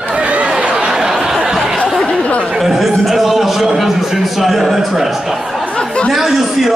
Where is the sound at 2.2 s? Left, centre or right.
Left.